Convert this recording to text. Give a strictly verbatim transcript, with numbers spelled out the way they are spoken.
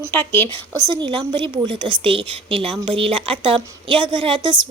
टाकेन असं निलांबरी बोलत असते. निलांबरीला आता या घरातच.